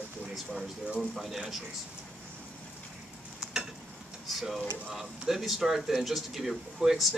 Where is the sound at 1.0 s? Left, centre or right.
Centre.